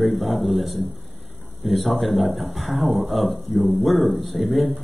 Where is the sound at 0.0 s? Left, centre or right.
Centre.